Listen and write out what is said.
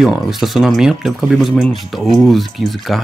Ó, o estacionamento deve caber mais ou menos 12, 15 carros.